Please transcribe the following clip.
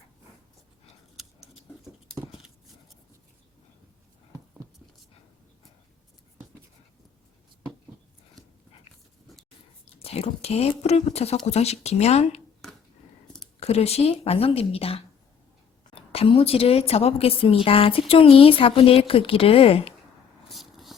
자, 이렇게 풀을 붙여서 고정시키면 그릇이 완성됩니다. 단무지를 접어보겠습니다. 색종이 4분의 1 크기를